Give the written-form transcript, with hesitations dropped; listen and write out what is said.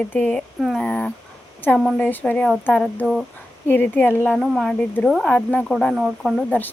ರೀತಿ ಚಾಮುಂಡೇಶ್ವರಿ ಅವತಾರದ್ದು ಈ ರೀತಿ ಎಲ್ಲನೂ ಮಾಡಿದರು. ಅದನ್ನ ಕೂಡ ನೋಡಿಕೊಂಡು ದರ್ಶನ.